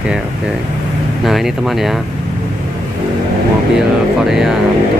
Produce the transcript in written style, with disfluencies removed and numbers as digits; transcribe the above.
Oke. Nah, ini teman ya, mobil Korea untuk